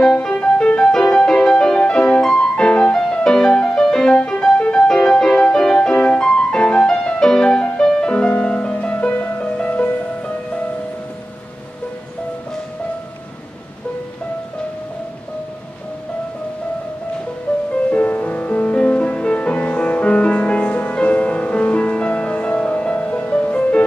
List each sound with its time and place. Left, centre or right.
0.0 s music: centre
17.5 s music: left